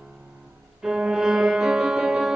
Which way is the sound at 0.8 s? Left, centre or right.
Centre.